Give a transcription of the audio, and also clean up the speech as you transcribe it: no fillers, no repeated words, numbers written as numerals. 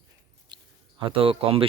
হয়তো কম বেশি।